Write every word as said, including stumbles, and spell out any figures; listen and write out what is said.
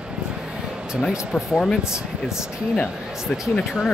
Tonight's performance is Tina. It's the Tina Turner.